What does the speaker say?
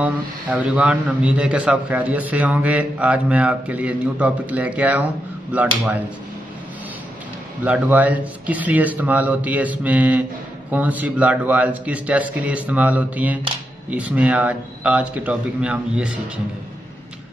Everyone, उम्मीद है कि सब खैरियत से होंगे। आज मैं आपके लिए न्यू टॉपिक लेके आया हूँ, blood vials. Blood vials किस लिए इस्तेमाल होती है, इसमें कौन सी ब्लड वाइल्स किस टेस्ट के लिए इस्तेमाल होती हैं, इसमें आज के टॉपिक में हम ये सीखेंगे।